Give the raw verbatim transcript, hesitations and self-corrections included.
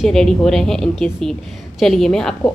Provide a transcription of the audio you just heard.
Ready हो रहे हैं इनके सीड। चलिए मैं आपको।